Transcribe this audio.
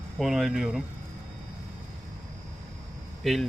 Onaylıyorum. 50.